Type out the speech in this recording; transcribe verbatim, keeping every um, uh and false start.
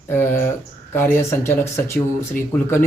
कार्यसंचालक सचिव श्री कुलकर्णी.